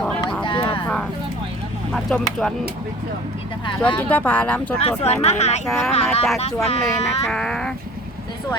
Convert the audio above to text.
ของหาเที่ยวค่ะ มาชมสวน อินทผลัมสดๆใหม่ๆนะคะ มาจากสวนเลยนะคะ สวย